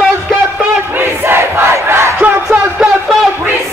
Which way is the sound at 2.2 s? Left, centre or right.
Right.